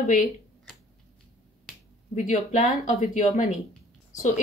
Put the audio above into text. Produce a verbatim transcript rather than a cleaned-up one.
Away with your plan or with your money. So.